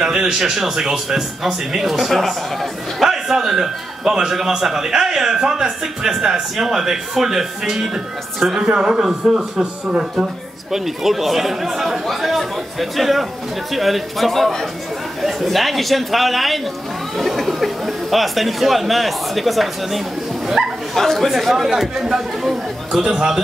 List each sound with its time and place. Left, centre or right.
0.0 s speech: centre
20.4 s bow-wow: centre
20.9 s speech: centre
21.3 s speech: centre